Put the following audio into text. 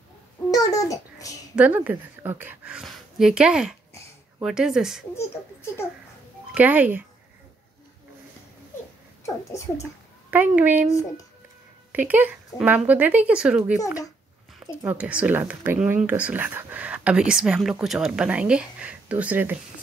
दोनों दे। दोनों दे दो। ओके, ये क्या है? What is this? क्या है ये? पेंगुइन। ठीक है, मैम को दे देगी शुरू गिफ्ट। ओके, सुला दो पेंगुइन को, सुला दो। अभी इसमें हम लोग कुछ और बनाएंगे दूसरे दिन।